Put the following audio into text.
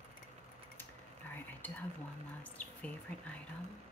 All right, I do have one last favorite item.